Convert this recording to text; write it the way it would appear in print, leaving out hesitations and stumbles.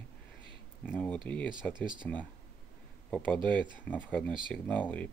Вот, и, соответственно, попадает на входной сигнал и